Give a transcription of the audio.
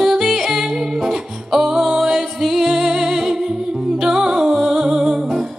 The end, oh, it's the end, oh.